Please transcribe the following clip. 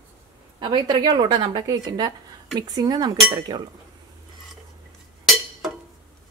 അപ്പോൾ ഇത്രയ്ക്കേ ഉള്ളൂ കേട്ടോ നമ്മുടെ കേക്കിന്റെ മിക്സിങ്, നമുക്ക് ഇത്രയ്ക്കേ ഉള്ളൂ.